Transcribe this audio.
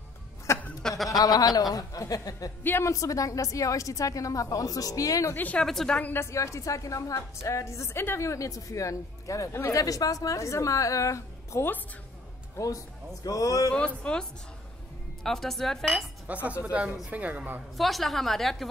Aber hallo. Wir haben uns zu bedanken, dass ihr euch die Zeit genommen habt, bei uns zu spielen. Und ich habe zu danken, dass ihr euch die Zeit genommen habt, dieses Interview mit mir zu führen. Gerne. Hat mir sehr viel Spaß gemacht. Ich sag mal, Prost. Prost. Prost, Prost. Auf das Sörtfest. Was hast du mit deinem Finger gemacht? Vorschlaghammer, der hat gewonnen.